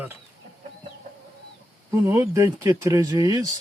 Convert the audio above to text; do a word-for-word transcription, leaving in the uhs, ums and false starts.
Bunu denk getireceğiz.